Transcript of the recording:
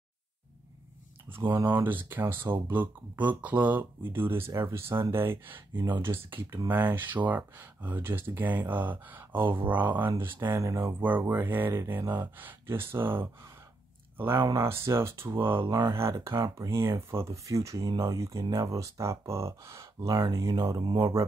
What's going on? This is Counso Book Club. We do this every Sunday, you know, just to keep the mind sharp, just to gain overall understanding of where we're headed, and just allowing ourselves to learn how to comprehend for the future. You know, you can never stop learning. You know, the more